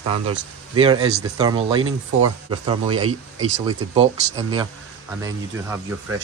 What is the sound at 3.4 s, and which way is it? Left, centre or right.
Speech, centre.